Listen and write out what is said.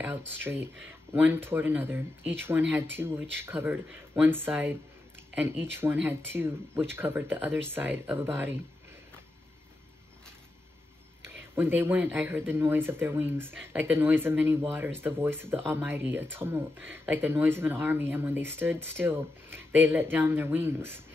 Out straight, one toward another. Each one had two which covered one side, and each one had two which covered the other side of a body. When they went, I heard the noise of their wings, like the noise of many waters, the voice of the Almighty, a tumult, like the noise of an army. And when they stood still, they let down their wings.